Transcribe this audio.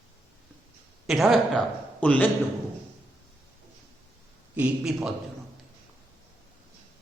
এটাও একটা উল্লেখযোগ্য এই বিপজ্জনক।